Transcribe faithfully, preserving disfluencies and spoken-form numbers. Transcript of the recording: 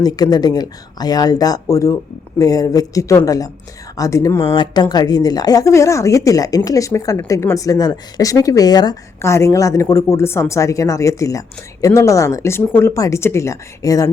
നിൽക്കുന്നുണ്ടെങ്കിൽ അയാളുടെ ഒരു വ്യക്തിത്വം ഉണ്ടല്ലോ, അതിന് മാറ്റാൻ കഴിയുന്നില്ല. അയാൾക്ക് വേറെ അറിയത്തില്ല. എനിക്ക് ലക്ഷ്മിയെ കണ്ടിട്ട് എനിക്ക് മനസ്സിലെന്താണ്, ലക്ഷ്മിക്ക് വേറെ കാര്യങ്ങൾ അതിനെക്കൂടി കൂടുതൽ സംസാരിക്കാൻ അറിയത്തില്ല എന്നുള്ളതാണ്. ലക്ഷ്മി കൂടുതൽ പഠിച്ചിട്ടില്ല. ഏതാണ്ട്.